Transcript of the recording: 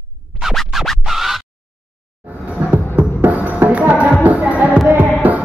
Итак, допустим, МД.